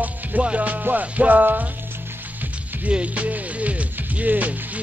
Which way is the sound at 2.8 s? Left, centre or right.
Right.